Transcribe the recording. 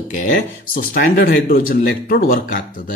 So standard hydrogen electrode work ಆಗ್ತದೆ.